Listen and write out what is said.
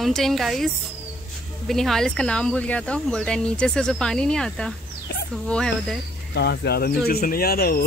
Mountain guys, अभी निहाल इसका नाम भूल गया था, बोलता है नीचे से जो पानी नहीं आता तो वो है उधर। कहाँ से आ रहा? नीचे से नहीं आ रहा वो।